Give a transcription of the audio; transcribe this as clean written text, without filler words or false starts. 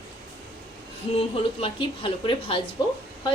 নুন হলুদ মাখিয়ে ভালো করে ভাজবো।